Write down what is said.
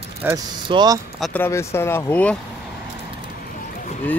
É só atravessando a rua e